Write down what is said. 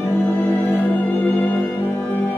(no speech)